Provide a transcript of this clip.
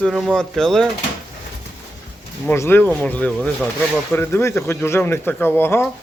Свиноматки, але можливо, не знаю, треба передивитися, хоч вже в них така вага.